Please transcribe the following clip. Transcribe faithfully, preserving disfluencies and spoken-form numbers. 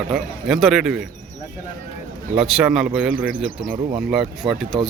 ఎంత రేటు ఇవి? లక్ష నలభై వేలు రేటు చెప్తున్నారు, one lock forty thousand.